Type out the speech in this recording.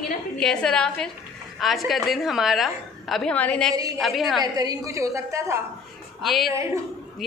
कैसा रहा फिर आज का दिन हमारा? अभी हमारी नेक्स्ट अभी हाँ बेहतरीन कुछ हो सकता था। ये।